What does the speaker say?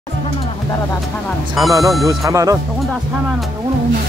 4만 원, 한 달에 다 4만 원. 4만 원? 요 4만 원? 요건 다 4만 원, 요거는 5만 원.